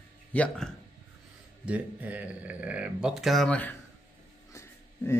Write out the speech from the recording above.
Ja, de badkamer.